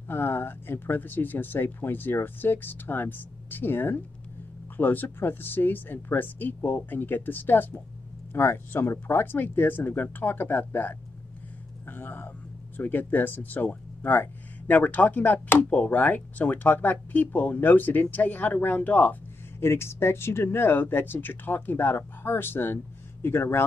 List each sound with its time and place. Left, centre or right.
0.1 s speech: left